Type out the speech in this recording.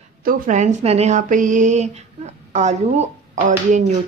तो फ्रेंड्स, मैंने यहाँ पे ये आलू और ये।